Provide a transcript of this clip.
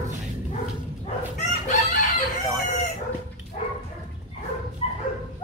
Rồi.